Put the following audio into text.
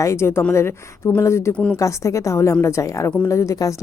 যেহেতু আমাদের কুমিল্লা যদি কোনো কাজ থাকে তাহলে আমরা যাই, আর কুমিল্লা যদি কাজ